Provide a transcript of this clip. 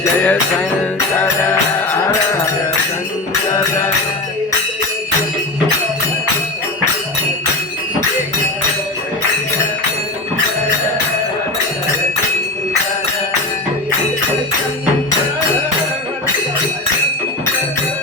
Jaya Sankara Hara Hara Sankara.